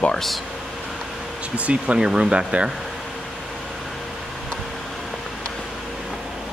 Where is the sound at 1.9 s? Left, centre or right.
Centre.